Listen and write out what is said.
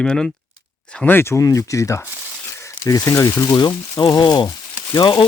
면은 상당히 좋은 육질이다, 이렇게 생각이 들고요. 어허, 야,